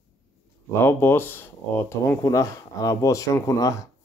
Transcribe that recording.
Laba boos oo 10,000 ah, calaa boos 5,000 ah.